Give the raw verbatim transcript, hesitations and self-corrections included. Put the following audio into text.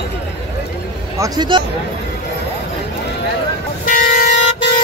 Akshita.